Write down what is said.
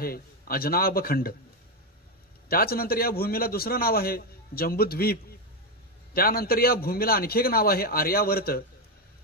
आहे अजनाभखंड. त्याच नंतर या भूमीला दुसरं नाव आहे जंबूद्वीप. त्यानंतर या भूमीला आणखी एक नाव आहे आर्यावर्त.